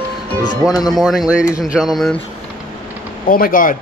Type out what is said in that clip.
It's 1 in the morning, ladies and gentlemen. Oh my God.